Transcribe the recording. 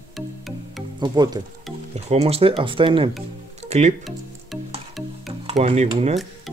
Οπότε, ερχόμαστε, αυτά είναι κλιπ που ανοίγουν.